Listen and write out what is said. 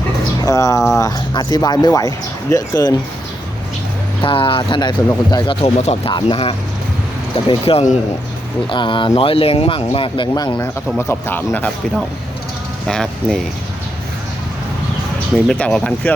อธิบายไม่ไหว เยอะเกิน ถ้าท่านใดสนใจก็โทรมาสอบถามนะฮะ จะเป็นเครื่อง น้อยแรงมั่งมากแรงมั่งนะก็โทรมาสอบถามนะครับ พี่น้อง นะครับนี่ มีไม่ต่ำกว่า1,000เครื่อง